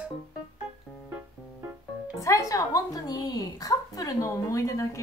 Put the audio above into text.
最初は本当にカップルの思い出だけ。